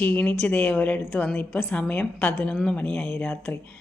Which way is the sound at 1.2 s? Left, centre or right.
Left.